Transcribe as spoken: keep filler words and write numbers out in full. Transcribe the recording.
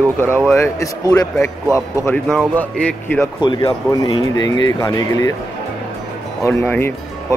वो करा हुआ है। इस पूरे पैक को आपको ख़रीदना होगा, एक खीरा खोल के आपको नहीं देंगे खाने के लिए और ना ही।